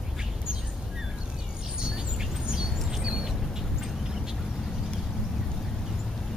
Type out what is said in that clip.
(no speech)